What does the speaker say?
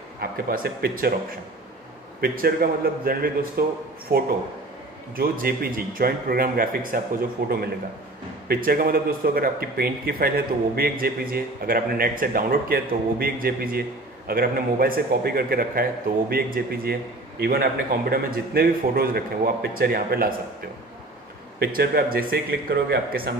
आपके पास है picture option. Picture का मतलब जनरली दोस्तों फोटो, जो JPG joint program graphics से आपको जो फोटो मिलेगा। पिक्चर का मतलब दोस्तों अगर आपकी पेंट की फाइल है तो वो भी एक जेपीजी है, अगर आपने नेट से डाउनलोड किया है तो वो भी एक जेपीजी है, अगर आपने मोबाइल से कॉपी करके रखा है तो वो भी एक जेपीजी है। इवन आपने कंप्यूटर में जितने भी फोटोज़ रखे हैं वो आप पिक्चर यहाँ पे ला सकते हो। पिक्चर पे आप जैसे ही क्लिक करोगे आपके सामने।